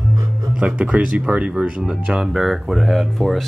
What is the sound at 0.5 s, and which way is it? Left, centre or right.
Speech, right.